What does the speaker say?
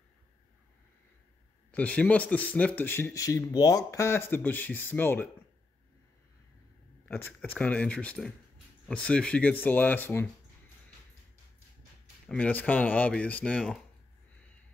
So she must have sniffed it. She walked past it, but she smelled it. That's kind of interesting. Let's see if she gets the last one. I mean, that's kind of obvious now.